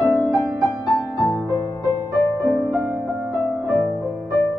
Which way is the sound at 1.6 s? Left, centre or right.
Left.